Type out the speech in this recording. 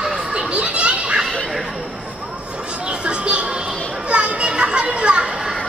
してみるであります。そしてそして来年の春には。